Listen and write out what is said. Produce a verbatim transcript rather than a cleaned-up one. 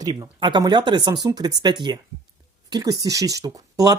Потрібно. Акумулятори Samsung тридцять п'ять E в кількості шість штук. Плата.